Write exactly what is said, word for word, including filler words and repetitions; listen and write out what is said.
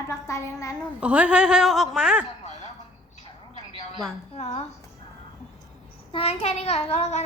รักตายเลี้ยงนะนุ่น โอ้ยเฮ้ยเฮ้ยเอาออกมา วาง เหรองั้นแค่นี้ก่อนก็แล้วกัน.